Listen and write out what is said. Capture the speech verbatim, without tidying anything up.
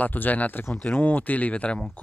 Già in altri contenuti, li vedremo ancora.